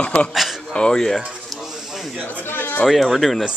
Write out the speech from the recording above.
Oh yeah. Oh yeah, we're doing this.